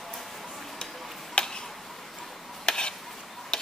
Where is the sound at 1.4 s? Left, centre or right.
Left.